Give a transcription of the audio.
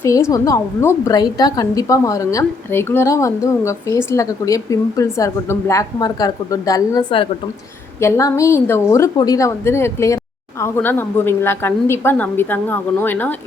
Face வந்து அவ்வளோ பிரைட்டாக கண்டிப்பாக மாறுங்க. ரெகுலராக வந்து உங்கள் ஃபேஸில் இருக்கக்கூடிய பிம்பிள்ஸாக இருக்கட்டும், பிளாக் மார்க்காக இருக்கட்டும், டல்னஸாக இருக்கட்டும், எல்லாமே இந்த ஒரு பொடியில் வந்து கிளியர் ஆகும்னா நம்புவீங்களா? கண்டிப்பாக நம்பி தாங்க ஆகணும். ஏன்னா